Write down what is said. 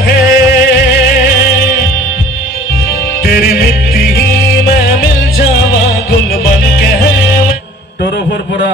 है तेरी मिट्टी में मिल जावा गुल बन के। তৰফৰ পৰা।